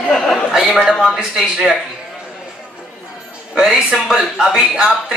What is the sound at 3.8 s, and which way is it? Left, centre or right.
Speech, centre.